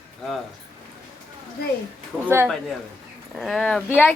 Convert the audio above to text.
হ্যাঁ। বিয়াই।